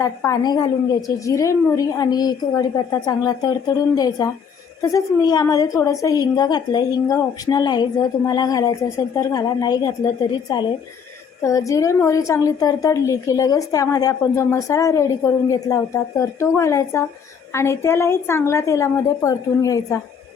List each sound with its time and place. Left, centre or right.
0.0 s a woman's voice: centre